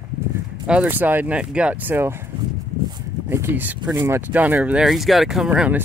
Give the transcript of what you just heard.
Other side in that gut, so I think he's pretty much done over there. He's got to come around this